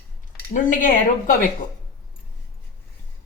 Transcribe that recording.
ನುಣ್ಣಗೆ ರುಬ್ಕೋಬೇಕು.